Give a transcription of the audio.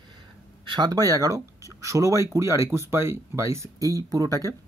7/11, 16/20 আর 21/22 এই পুরোটাকে।